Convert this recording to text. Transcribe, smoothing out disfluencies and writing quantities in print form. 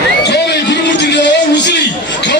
Kovai Gurumurthy usili.